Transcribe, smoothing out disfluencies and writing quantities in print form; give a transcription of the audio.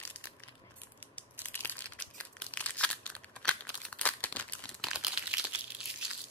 (no speech)